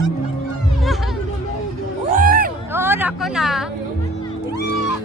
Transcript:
Uy! Oo, nako na.